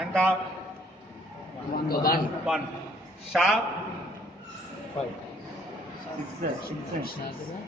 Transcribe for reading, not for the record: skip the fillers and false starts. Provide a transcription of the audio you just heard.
ఎంత? 1. షా 5 6 6.